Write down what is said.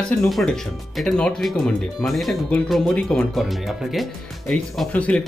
আছে no protection, এটা not recommended, মানে এটা গুগল ক্রোমও রিকমেন্ড করে নাই আপনাকে এই অপশন সিলেক্ট।